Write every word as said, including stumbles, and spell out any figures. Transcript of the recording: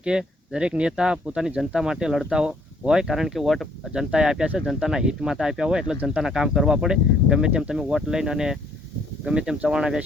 કે દરેક નેતા પોતાની જનતા માટે લડતા હોય, કારણ કે વોટ જનતાએ આપ્યા છે, જનતાના હિત માટે આપ્યા હોય, એટલે જનતાના કામ કરવા પડે. ગમે તેમ તમે વોટ લઈને અને ગમે તેમ ચવાણા.